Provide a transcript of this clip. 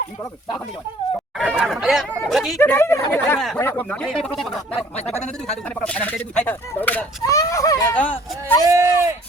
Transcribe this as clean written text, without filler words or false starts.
અલ્યા, લકી. એ.